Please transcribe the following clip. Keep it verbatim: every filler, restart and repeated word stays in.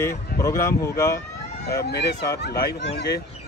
Programme होगा, मेरे साथ लाइव होंगे।